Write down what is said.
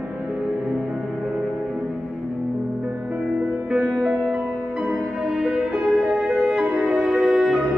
(no speech)